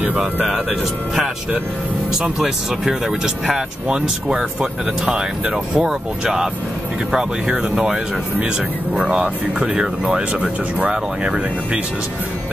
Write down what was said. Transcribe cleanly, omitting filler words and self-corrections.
About that. They just patched it. Some places up here they would just patch 1 square foot at a time. Did a horrible job. You could probably hear the noise, or if the music were off, you could hear the noise of it just rattling everything to pieces.